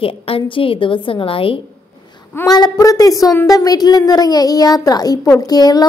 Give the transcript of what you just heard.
5 ദിവസങ്ങളായി. മലപ്പുറത്തെ സ്വന്തം വീട്ടിൽ നിന്നിറങ്ങിയ ഈ യാത്ര ഇപ്പോൾ കേരള.